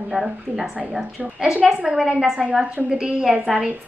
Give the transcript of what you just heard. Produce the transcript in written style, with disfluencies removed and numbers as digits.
እንዳረኩት ላሳያችሁ። እሺ guys፣ መግቢያ ላይ እንዳሳየኋችሁ እንግዲህ የዛሬ